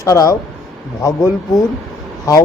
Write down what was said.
ছাড়াও ভাগলপুর, হাওড়া।